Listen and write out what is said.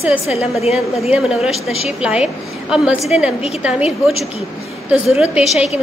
वसल्लम Medina Munawwara तशरीफ़ लाए और मस्जिद नबवी की तामीर हो चुकी, तो ज़रूरत पेश आई कि।